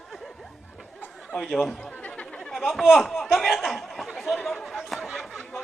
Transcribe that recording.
આવી જાઓ. એ બાપુ, તમે હતા. સોરી બાપુ.